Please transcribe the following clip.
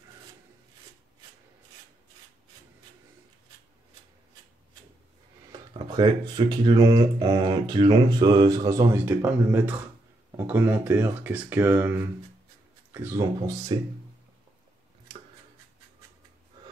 Après, ceux qui l'ont, ce rasoir, n'hésitez pas à me le mettre en commentaire. Qu'est-ce que vous en pensez?